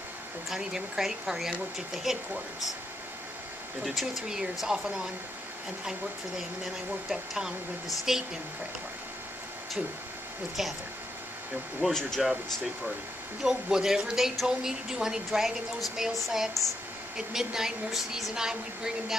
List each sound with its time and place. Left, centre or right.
0.5 s speech: centre
3.8 s speech: centre
10.6 s speech: centre
11.9 s speech: centre
13.4 s speech: centre